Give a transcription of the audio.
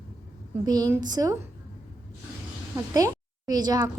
Beans ಮತ್ತು ಬೀಜ.